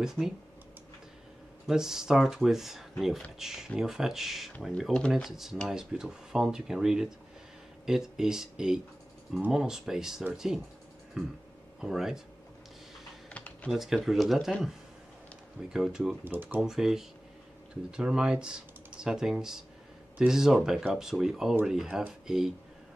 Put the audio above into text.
With me. Let's start with NeoFetch. NeoFetch, when we open it, it's a nice, beautiful font. You can read it. It is a monospace 13. All right. Let's get rid of that then. We go to .config, to the termite settings. This is our backup, so we already have a